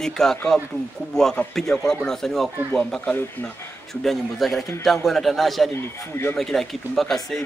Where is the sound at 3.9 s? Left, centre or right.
Centre.